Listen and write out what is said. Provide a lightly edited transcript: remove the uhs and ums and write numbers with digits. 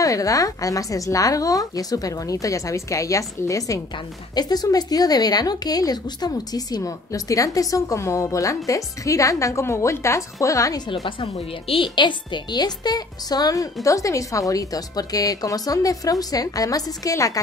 ¿Verdad? Además es largo y es súper bonito, ya sabéis que a ellas les encanta. Este es un vestido de verano que les gusta muchísimo. Los tirantes son como volantes, giran, dan como vueltas, juegan y se lo pasan muy bien. Y este y este son dos de mis favoritos, porque como son de Frozen, además es que la